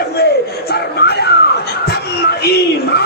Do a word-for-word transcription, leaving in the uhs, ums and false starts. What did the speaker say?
हुए फरमाया, तम्म ईमान।